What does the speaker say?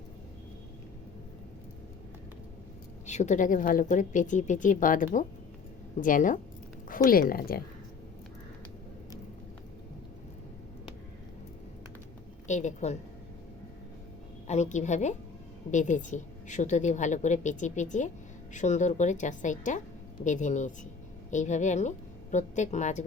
সুতোটাকে ভালো করে পেঁচিয়ে পেঁচিয়ে বাঁধবো যেন খুলে না যায়। এই দেখুন আমি কিভাবে বেঁধেছি, সুতো দিয়ে ভালো করে পেঁচিয়ে পেঁচিয়ে সুন্দর করে চার সাইডটা বেঁধে নিয়েছি। এইভাবে আমি প্রত্যেক মাছ।